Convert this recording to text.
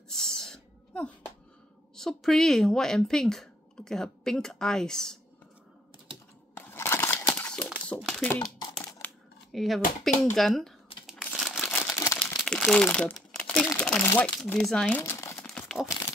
Oh, so pretty, white and pink. Look at her pink eyes. So, so pretty. You have a pink gun to go with the pink and white design of